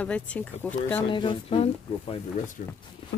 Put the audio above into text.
Հայտնվեցինք կուրտկաներով բան։ Go find the restroom.